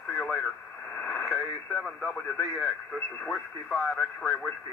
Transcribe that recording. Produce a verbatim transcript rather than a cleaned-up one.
To you later. K seven W D X, this is Whiskey five X-ray Whiskey.